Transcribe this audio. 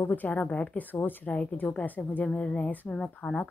वो बेचारा बैठ के सोच रहा है कि जो पैसे मुझे मिल रहे हैं इसमें मैं खाना।